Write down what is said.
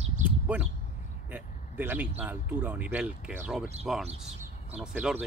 Bueno, de la misma altura o nivel que Robert Burns, conocedor de